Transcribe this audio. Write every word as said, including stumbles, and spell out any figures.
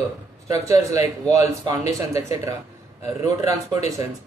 Structures like walls, foundations, et cetera, uh, road transportations.